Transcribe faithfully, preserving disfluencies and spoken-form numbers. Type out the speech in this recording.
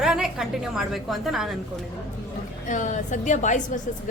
ಥರನೇ ಕಂಟಿನ್ಯೂ ಮಾಡಬೇಕು ಅಂತ ನಾನು ಅನ್ಕೊಂಡಿದ್ದೀನಿ. ಆ, ಸದ್ಯ ಬಾಯ್ಸ್ ವರ್ಸಸ್.